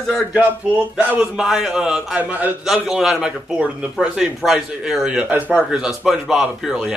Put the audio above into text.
Charizard got pulled. That was my, that was the only item I could afford in the same price area as Parker's SpongeBob Purrely.